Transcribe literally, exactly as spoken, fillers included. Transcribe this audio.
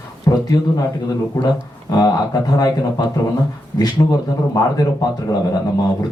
ಪ್ರತಿಯೊಂದು ನಾಟಕದಲ್ಲೂ ಕೂಡ ಆ, ಆ ಕಥಾನಾಯಕನ ಪಾತ್ರವನ್ನ ವಿಷ್ಣುವರ್ಧನರು ಮಾಡದೇ ಇರೋ ಪಾತ್ರಗಳವೆಲ್ಲ ನಮ್ಮ.